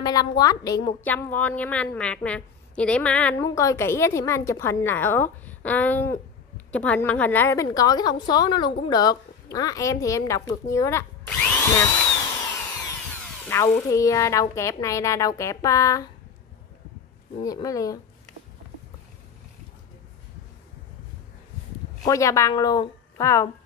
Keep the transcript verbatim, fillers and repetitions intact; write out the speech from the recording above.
mươi lăm oát, điện một trăm vôn nha mấy anh, mạc nè. Thì để mà anh muốn coi kỹ thì mấy anh chụp hình lại ở à, chụp hình màn hình lại để mình coi cái thông số nó luôn cũng được. Đó, em thì em đọc được nhiêu đó đó. Nè. Đầu thì đầu kẹp này là đầu kẹp uh, mấy liền. Có da băng luôn, phải không?